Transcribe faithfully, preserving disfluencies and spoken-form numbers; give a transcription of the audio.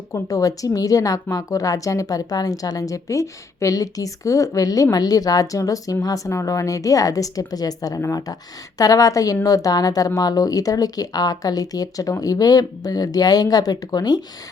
వెతుక్కుంటూ వచ్చి మీరే నాకు మాకు రాజ్యాన్ని పరిపాలించాలని చెప్పి వెళ్ళి తీసుకు వెళ్ళి మళ్ళీ రాజ్యంలో సింహాసనంలో అనేది అధిష్ఠింపజేస్తారనమాట. తర్వాత ఎన్నో దాన ధర్మాలు, ఇతరులకి ఆకలి తీర్చడం ఇవే ధ్యేయంగా పెట్టుకొని.